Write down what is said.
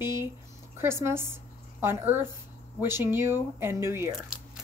Christmas on Earth, wishing you and New Year.